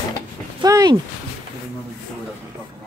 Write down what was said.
Fine.